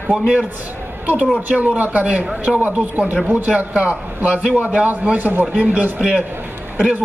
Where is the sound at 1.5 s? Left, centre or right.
Right.